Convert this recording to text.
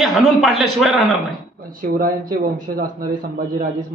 हाणून पाडल्याशिवाय राहणार नाही. पण शिवरायांचे वंशज असणारे संभाजीराजेच.